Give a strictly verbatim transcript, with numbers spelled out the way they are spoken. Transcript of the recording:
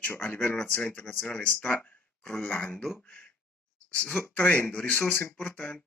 A livello nazionale e internazionale sta crollando, sottraendo risorse importanti.